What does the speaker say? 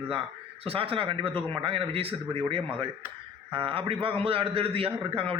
தான். ஸோ சாச்சனா கண்டிப்பாக தூக்க மாட்டாங்க, ஏன்னா விஜய் சேதுபதியுடைய மகள். அப்படி பார்க்கும்போது அடுத்தடுத்து யார் இருக்காங்க?